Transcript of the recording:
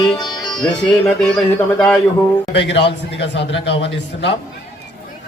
విషేమ దేవహితమదాయుః. పైకి రావాల్సిందిగా సాదరంగా ఆహ్వానిస్తున్నాం.